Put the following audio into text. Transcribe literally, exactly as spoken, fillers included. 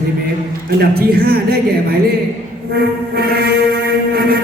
ติเมตร อันดับที่ ห้า ได้แก่หมายเลข